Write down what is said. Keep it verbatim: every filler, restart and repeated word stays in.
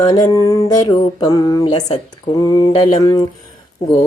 आनन्दरूपं लसत्कुण्डलं। गो।